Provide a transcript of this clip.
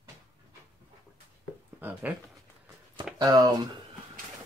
Okay.